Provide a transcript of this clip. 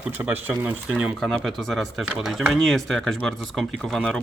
Trzeba ściągnąć tylnią kanapę, to zaraz też podejdziemy. Nie jest to jakaś bardzo skomplikowana robota.